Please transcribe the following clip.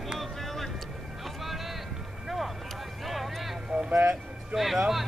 Come on, Matt. Let's go now.